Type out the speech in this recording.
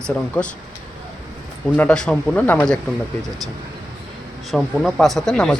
রংকশ। উন্নাটা সম্পূর্ণ নামাজ একটা উন্না পেয়ে যাচ্ছেন, সম্পূর্ণ 5 হাতের নামাজ।